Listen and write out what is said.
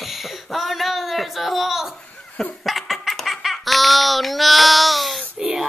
Oh no, there's a hole. Oh no! Yeah.